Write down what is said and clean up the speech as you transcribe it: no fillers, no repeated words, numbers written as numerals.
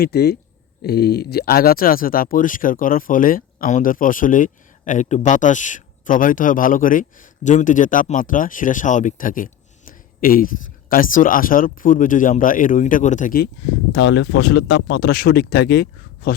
জমিতে এই যে আগাছা আছে তা পরিষ্কার করার ফলে আমাদের ফসলে একটু বাতাস প্রবাহিত হয় ভালো করে, জমিতে যে তাপমাত্রা সেটা স্বাভাবিক থাকে। এই কাইচোর আসার পূর্বে যদি আমরা এই রোয়িংটা করে থাকি তাহলে ফসলের তাপমাত্রা সঠিক থাকে।